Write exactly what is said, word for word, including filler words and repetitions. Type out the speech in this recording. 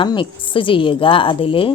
Mix ചെയ്യുക. അതിൽ.